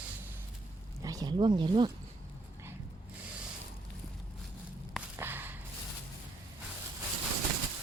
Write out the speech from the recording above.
อย่าล่วงอย่าล่วง